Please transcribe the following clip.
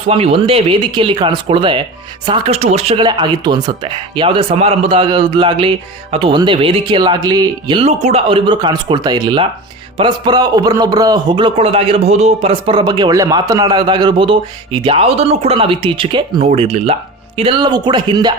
ಸ್ವಾಮಿ ಒಂದೇ ವೇದಿಕೆಯಲ್ಲಿ ಕಾಣಿಸ್ಕೊಳ್ಳದೆ ಸಾಕಷ್ಟು ವರ್ಷಗಳೇ ಆಗಿತ್ತು ಅನ್ಸುತ್ತೆ. ಯಾವುದೇ ಸಮಾರಂಭದಾಗಲಾಗಲಿ ಅಥವಾ ಒಂದೇ ವೇದಿಕೆಯಲ್ಲಾಗಲಿ ಎಲ್ಲೂ ಕೂಡ ಅವರಿಬ್ಬರು ಕಾಣಿಸ್ಕೊಳ್ತಾ ಇರಲಿಲ್ಲ. ಪರಸ್ಪರ ಒಬ್ಬರನ್ನೊಬ್ಬರ ಹೊಗಳಿಕೊಳ್ಳೋದಾಗಿರಬಹುದು, ಪರಸ್ಪರರ ಬಗ್ಗೆ ಒಳ್ಳೆ ಮಾತನಾಡೋದಾಗಿರ್ಬೋದು, ಇದ್ಯಾವುದನ್ನು ಕೂಡ ನಾವು ಇತ್ತೀಚೆಗೆ ನೋಡಿರಲಿಲ್ಲ. ಇದೆಲ್ಲವೂ ಕೂಡ ಹಿಂದೆ.